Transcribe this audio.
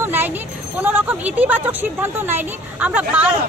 নেয়নি, কোনো রকম ইতিবাচক সিদ্ধান্ত নেয়নি। আমরা।